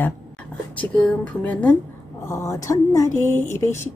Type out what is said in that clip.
지금 보면은 첫날이 210.